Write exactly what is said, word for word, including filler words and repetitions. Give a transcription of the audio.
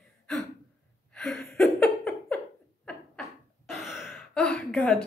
Oh God.